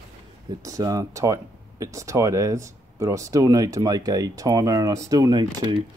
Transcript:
It's tight. It's tight as, but I still need to make a timer, and I still need to